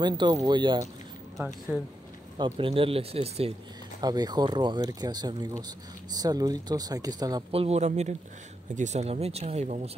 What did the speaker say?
Momento voy a prenderles este abejorro a ver qué hace, amigos. Saluditos, aquí está la pólvora, miren, aquí está la mecha y vamos.